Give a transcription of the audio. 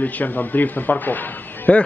Чем там дрифт на парковках. Эх,